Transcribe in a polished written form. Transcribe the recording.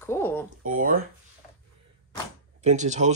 Cool. Or vintage hose.